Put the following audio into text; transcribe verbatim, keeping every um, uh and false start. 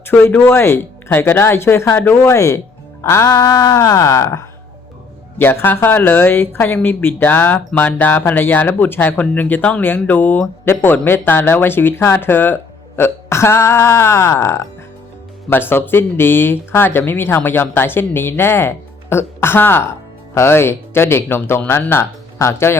ช่วยด้วย ใครก็ได้ช่วยข้าด้วยอ้า อย่าฆ่าข้าเลย ข้ายังมีบิดา มารดาภรรยาและบุตรชายคนหนึ่งจะต้องเลี้ยงดู ได้โปรดเมตตาและไว้ชีวิตข้าเถอะ เออฮ่า บัดซบสิ้นดี ข้าจะไม่มีทางมายอมตายเช่นนี้แน่ เออฮ่า เฮ้ย เจ้าเด็กหนุ่มตรงนั้นน่ะ หากเจ้ายัง